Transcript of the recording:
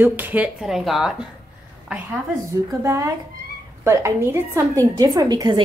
New kit that I got. I have a Zuca bag, but I needed something different because I